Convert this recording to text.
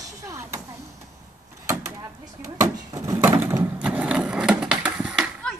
Svære steinen. Jævlig skummelt. Oi!